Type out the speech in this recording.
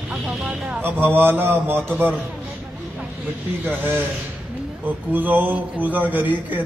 अब हवाला मोतबर मिट्टी का है। और कूज़ा कूज़ागरी के।